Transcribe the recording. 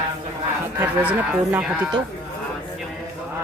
ఆఖరి రోజున పూర్ణాహుతితో.